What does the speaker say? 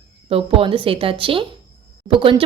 இப்போ உப்பு வந்து சேர்த்தாச்சு. இப்போ கொஞ்சம்.